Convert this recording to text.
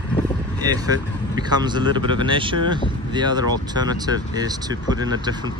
If it becomes a little bit of an issue, the other alternative is to put in a different